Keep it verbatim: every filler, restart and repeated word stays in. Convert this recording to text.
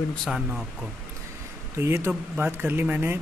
नुकसान ना हो आपको। तो ये तो बात कर ली मैंने।